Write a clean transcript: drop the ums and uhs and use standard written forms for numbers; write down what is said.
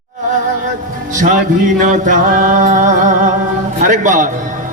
স্বাধীনতা। আরেকবার।